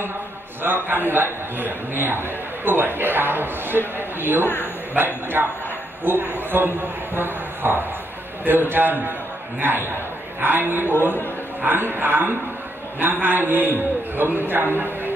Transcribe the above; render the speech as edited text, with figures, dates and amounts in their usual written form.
Do căn bệnh hiểm nghèo, tuổi cao sức yếu, bệnh trọng, cụ không qua khỏi. Từ trần ngày 24 tháng 8 năm 2000.